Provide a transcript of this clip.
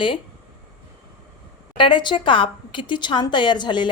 बटाट्याचे काप किती छान तयार झालेले.